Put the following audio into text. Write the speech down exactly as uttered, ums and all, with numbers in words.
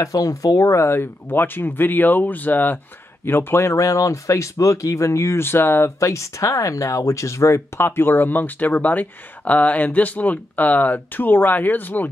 iPhone four, uh, watching videos, uh, you know, playing around on Facebook, even use uh, FaceTime now, which is very popular amongst everybody. Uh, and this little uh, tool right here, this little